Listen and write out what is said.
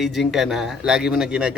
Aging ka na, lagi mo na ginagawa.